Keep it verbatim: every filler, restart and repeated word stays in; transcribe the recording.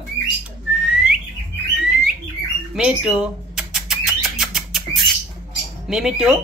Me too, me me too.